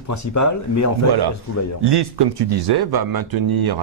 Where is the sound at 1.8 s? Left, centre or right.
Right.